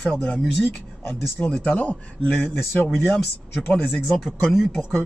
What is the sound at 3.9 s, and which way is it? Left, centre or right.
Speech, centre.